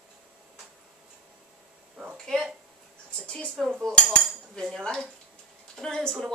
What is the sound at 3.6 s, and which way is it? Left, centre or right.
Speech, centre.